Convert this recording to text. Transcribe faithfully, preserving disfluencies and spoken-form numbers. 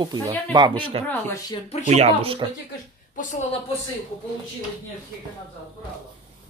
Купила. Та я не, Бабушка. Не брала ще. Причому Хуябушка. Бабушка тільки ж послала посилку, получила днів скільки назад, брала.